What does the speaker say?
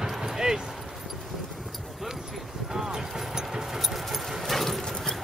Ace. Lucius.